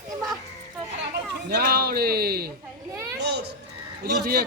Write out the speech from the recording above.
যাও রে। ওই উঠে।